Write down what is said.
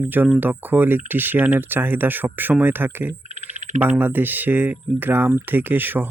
একজন দক্ষ ইলেকট্রিশিয়ানের চাহিদা সবসময় থাকে বাংলাদেশে, গ্রাম থেকে শহর।